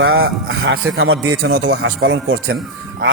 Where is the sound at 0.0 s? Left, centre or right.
Right.